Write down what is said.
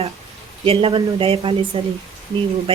ಎಲ್ಲವನ್ನೂ ದಯಪಾಲಿಸಲಿ. ನೀವು.